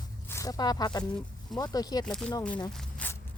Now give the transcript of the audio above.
ก็ป้าพักกัน watercress แล้วพี่น้องนี่นะ